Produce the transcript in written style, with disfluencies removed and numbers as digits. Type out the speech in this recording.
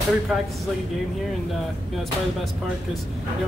Every practice is like a game here, and it's probably the best part because